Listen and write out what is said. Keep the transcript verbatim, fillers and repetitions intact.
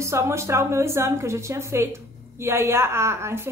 Só mostrar o meu exame que eu já tinha feito. E aí a, a, a enfermeira